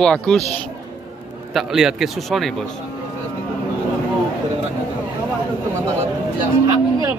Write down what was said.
Agus tak lihat ke susone, Bos.